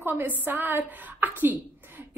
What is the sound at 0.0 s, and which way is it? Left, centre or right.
A woman's voice, right.